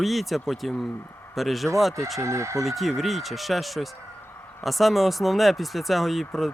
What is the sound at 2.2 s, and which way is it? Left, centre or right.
Speech, right.